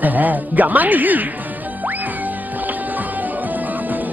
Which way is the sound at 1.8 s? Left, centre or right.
Right.